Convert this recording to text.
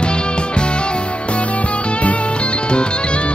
(no speech)